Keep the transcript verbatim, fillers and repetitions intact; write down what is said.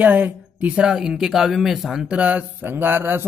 है। तीसरा, इनके काव्य में शांत रस, श्रृंगार रस।